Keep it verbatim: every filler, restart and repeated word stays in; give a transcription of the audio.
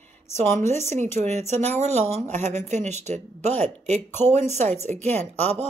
So I'm listening to it. It's an hour long. I haven't finished it, but it coincides again. Abba.